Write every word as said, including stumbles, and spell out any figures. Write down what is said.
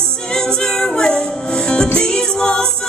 Sins are wet, but these walls.